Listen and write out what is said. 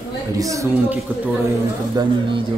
Рисунки, которые я никогда не видел.